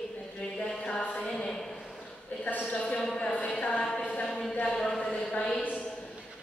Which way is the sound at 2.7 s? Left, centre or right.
Left.